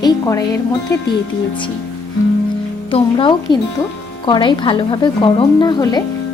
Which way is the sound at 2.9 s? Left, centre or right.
Centre.